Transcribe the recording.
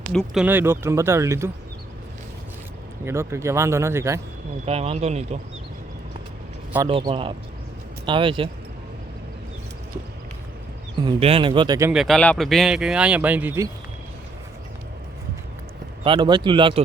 દુખતું નથી, ડૉક્ટરને બતાવી લીધું કે ડૉક્ટર કે વાંધો નથી કાંઈ, કાંઈ વાંધો નહીં. તો પાડો પણ આવે છે ભેંને ગોતે, કેમ કે કાલે આપણે ભેં અહીંયા બાંધી હતી, પાડો બચલું લાગતો.